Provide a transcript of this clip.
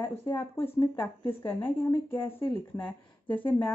उसे आपको इसमें प्रैक्टिस करना है कि हमें कैसे लिखना है। जैसे मैं।